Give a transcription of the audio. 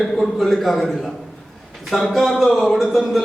ಕೊಂಡ್ಕೊಳ್ಳಿಕ್ಕಾಗೋದಿಲ್ಲ. ಸರ್ಕಾರದ ಒಡೆತನದಲ್ಲಿ.